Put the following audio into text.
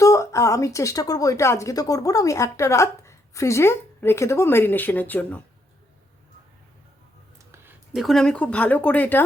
আমি চেষ্টা করব, এটা আজকে তো করবো না, আমি একটা রাত ফ্রিজে রেখে দেবো ম্যারিনেশনের জন্য। দেখুন আমি খুব ভালো করে এটা